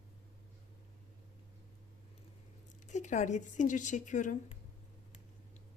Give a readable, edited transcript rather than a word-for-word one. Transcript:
Tekrar 7 zincir çekiyorum.